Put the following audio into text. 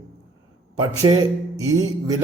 പക്ഷേ ഈ വില.